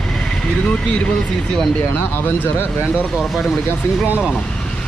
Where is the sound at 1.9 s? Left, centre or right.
Left.